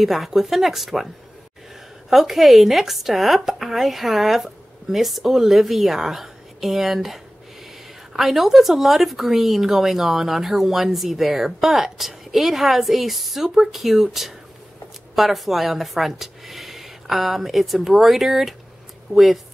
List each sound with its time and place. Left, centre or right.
0.0 s speech: centre
2.0 s speech: centre
15.1 s speech: centre